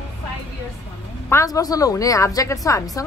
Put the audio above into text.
5 years भनौँ। 5 वर्ष हुने हाफ ज्याकेट छ हामीसँग।